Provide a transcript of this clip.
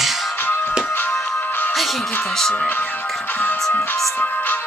I can't get that shit right now. I'm gonna put on some lipstick.